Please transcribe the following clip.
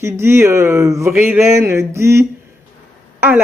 Qui dit vraie laine dit à la